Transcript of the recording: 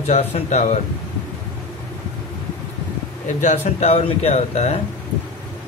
Absorption tower. Absorption tower में क्या होता है?